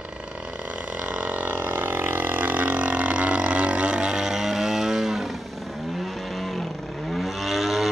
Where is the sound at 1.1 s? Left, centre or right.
Right; by 5.3 s centre.